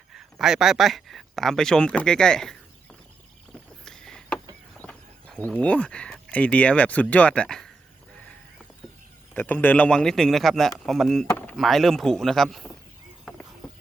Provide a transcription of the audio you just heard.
ไปไปไปตามไปชมกันใกล้ๆ โหไอเดียแบบสุดยอดอะ แต่ต้องเดินระวังนิดนึงนะครับนะเพราะมันไม้เริ่มผุนะครับ